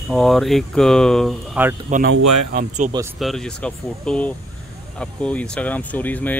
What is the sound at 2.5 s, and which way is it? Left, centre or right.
Speech, right.